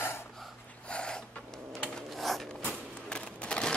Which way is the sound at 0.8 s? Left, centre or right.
Centre.